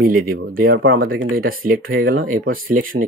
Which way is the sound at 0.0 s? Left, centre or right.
Right.